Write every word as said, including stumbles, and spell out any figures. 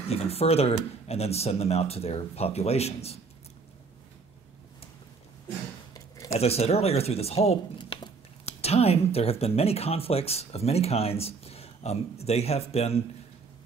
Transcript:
even further and then send them out to their populations. As I said earlier, through this whole time, there have been many conflicts of many kinds. Um, they have been